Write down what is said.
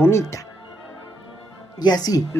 Bonita. Y así.